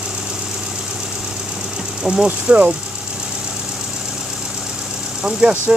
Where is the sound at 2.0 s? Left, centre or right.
Centre.